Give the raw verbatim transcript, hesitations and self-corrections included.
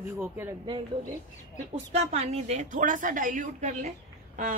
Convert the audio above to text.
भिगो के रख दें एक दो दिन, फिर उसका पानी दें, थोड़ा सा डाइल्यूट कर लें।